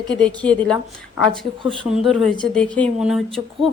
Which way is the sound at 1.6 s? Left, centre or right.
Centre.